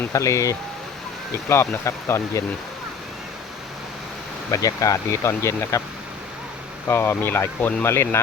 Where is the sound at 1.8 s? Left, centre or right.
Left.